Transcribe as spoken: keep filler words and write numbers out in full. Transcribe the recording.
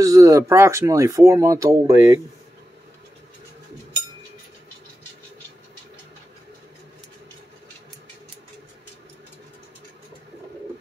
This is an approximately four month old egg.